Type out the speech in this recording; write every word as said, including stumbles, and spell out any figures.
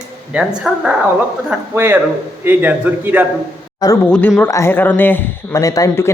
Dancer না, অলপতো থাকবই আৰু এই ডেন্সৰ কিৰাটো। আৰু বহুত দিন মূৰত আহে কাৰণে মানে টাইমটো।